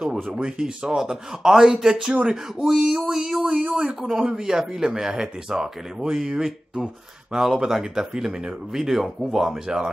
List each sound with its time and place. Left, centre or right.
0.0 s speech: centre